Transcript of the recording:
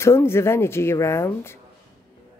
Tons of energy around.